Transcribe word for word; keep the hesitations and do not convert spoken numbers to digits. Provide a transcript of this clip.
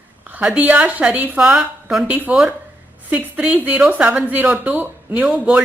Hadiya Sharifa twenty four six three zero seven zero two new gold.